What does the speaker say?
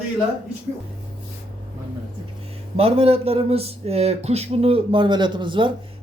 Hiçbir marmelatlarımız, kuşburnu marmelatımız var.